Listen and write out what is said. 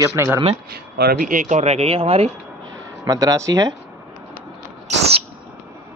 अपने घर में। और अभी एक और रह गई है हमारी, मद्रासी है।